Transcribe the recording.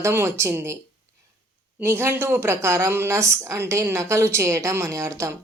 పదం వచ్చింది. నిఘంటువు ప్రకారం నస్క్ అంటే నకలు చేయటం అని అర్థం.